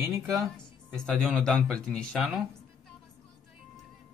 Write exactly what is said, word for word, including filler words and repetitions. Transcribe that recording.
Duminică, pe stadionul Dan Păltinișanu.